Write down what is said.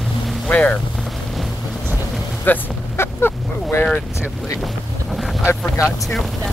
Where? Where in Chile? I forgot to.